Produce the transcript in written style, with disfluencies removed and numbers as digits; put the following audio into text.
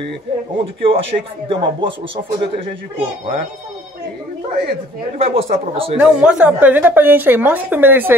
E onde que eu achei que deu uma boa solução foi o detergente de coco, né? E tá aí, ele vai mostrar pra vocês. Não, mostra, apresenta pra gente aí. Mostra primeiro esse aí.